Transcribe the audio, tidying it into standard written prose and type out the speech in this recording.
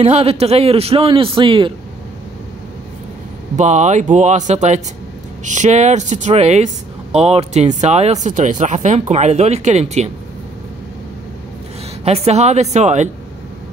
هذا التغير شلون يصير؟ By بواسطة shear stress or tensile stress. راح افهمكم على ذول الكلمتين. هسه هذا سائل.